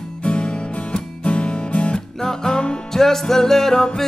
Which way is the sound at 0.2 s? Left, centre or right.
Left.